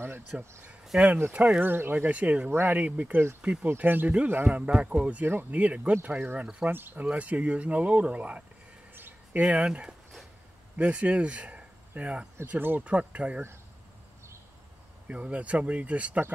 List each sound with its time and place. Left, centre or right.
0.3 s speech: centre
1.3 s speech: right
1.6 s speech: right
2.0 s speech: right
4.6 s speech: centre
5.2 s speech: right
7.1 s speech: right
8.9 s a sound: right
9.4 s speech: centre
12.4 s speech: right
12.8 s speech: right
15.0 s speech: right